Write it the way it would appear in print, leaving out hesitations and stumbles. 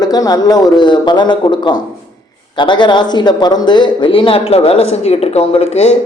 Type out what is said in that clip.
நல்ல ஒரு பலனை கொடுக்கும். கடக ராசியில் பிறந்து வெளிநாட்டில் வேலை செஞ்சுக்கிட்டு இருக்கவங்களுக்கு.